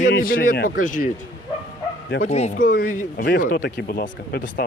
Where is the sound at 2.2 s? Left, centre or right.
Left.